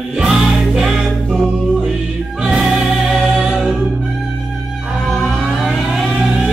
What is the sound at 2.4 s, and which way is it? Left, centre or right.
Music, centre.